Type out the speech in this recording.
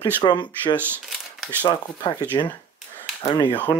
Scrumptious recycled packaging, only